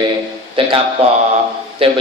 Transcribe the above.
Teu kapok, teu.